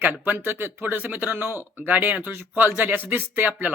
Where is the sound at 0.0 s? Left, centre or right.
Right.